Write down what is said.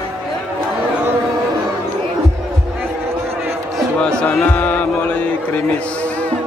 Suasana mulai gerimis.